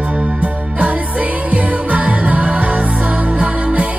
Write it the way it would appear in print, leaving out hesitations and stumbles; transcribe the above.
Gonna sing you my love song, gonna make.